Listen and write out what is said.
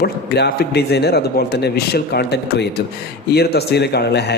Graphic designer, അതുപോലെ തന്നെ visual content creator, ഈ ഒരു തസ്തികയിലേക്കാണ്.